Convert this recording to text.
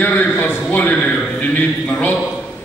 Меры позволили объединить народ.